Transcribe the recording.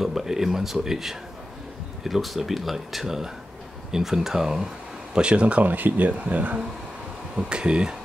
About 8 months of age. It looks a bit like infantile, but she hasn't come on heat yet. Yeah. Okay.